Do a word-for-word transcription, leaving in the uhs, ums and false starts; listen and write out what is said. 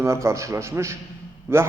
Ömer karşılaşmış ve.